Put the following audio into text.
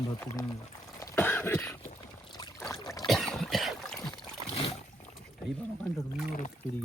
Aipa makanda runyoro.